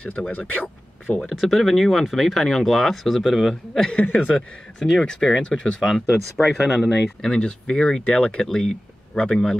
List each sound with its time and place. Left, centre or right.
0.3 s speech: left
1.3 s speech: centre
3.9 s speech: left
4.7 s speech: centre
5.8 s speech: centre